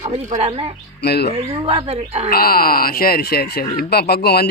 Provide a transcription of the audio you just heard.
அவதிப்படாம மெதுவா. மெதுவாக. சரி சரி சரி. இப்போ பக்குவம் வந்து.